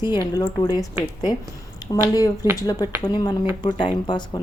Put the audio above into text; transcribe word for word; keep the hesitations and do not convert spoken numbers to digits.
ఎండలో two days పెడితే మళ్ళీ ఫ్రిడ్జ్లో పెట్టుకొని మనం ఎప్పుడు టైం పాస్.